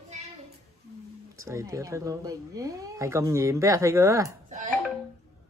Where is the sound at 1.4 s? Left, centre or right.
Centre.